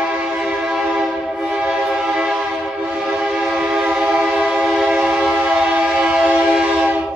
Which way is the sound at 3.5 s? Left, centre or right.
Centre.